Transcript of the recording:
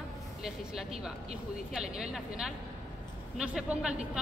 Legislativa y judicial a nivel nacional no se ponga al dictado.